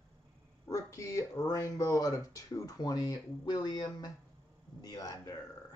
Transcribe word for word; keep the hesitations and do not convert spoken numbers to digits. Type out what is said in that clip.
Rookie rainbow out of two twenty, William Nylander.